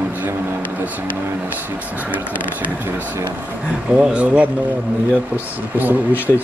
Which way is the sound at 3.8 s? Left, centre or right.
Centre.